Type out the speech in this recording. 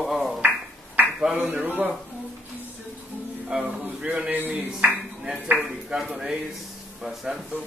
Pablo Neruda, whose real name is Neto Ricardo Reyes Basalto.